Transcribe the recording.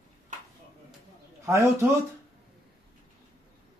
Ҳаётут.